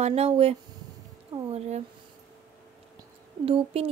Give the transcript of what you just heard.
रवाना हुए और धूप भी।